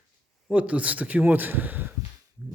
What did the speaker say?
От тут з таким от.